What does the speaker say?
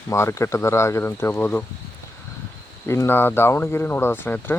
Market ದರ ಆಗಿದೆ ಅಂತ ಹೇಳ್ಬೋದು. ಇನ್ನು ದಾವಣಗೆರೆ ನೋಡೋದು ಸ್ನೇಹಿತರೆ.